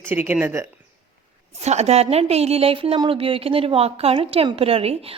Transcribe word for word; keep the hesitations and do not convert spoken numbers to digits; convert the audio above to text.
വെച്ചിരിക്കുന്നത്. സാധാരണ ഡെയിലി ലൈഫിൽ നമ്മൾ ഉപയോഗിക്കുന്ന ഒരു വാക്കാണ് ടെമ്പററി.